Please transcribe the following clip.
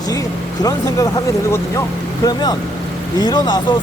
그런 생각을 하게 되거든요. 그러면 일어나서.